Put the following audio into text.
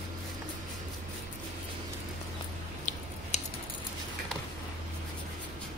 (no speech)